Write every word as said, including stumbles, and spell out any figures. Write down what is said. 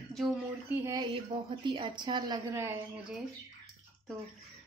जो मूर्ति है ये बहुत ही अच्छा लग रहा है मुझे। तो।